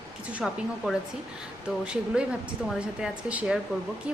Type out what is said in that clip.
কিছু শপিংও করেছি, তো সেগুলোই ভাবছি তোমাদের সাথে আজকে শেয়ার করব। কি।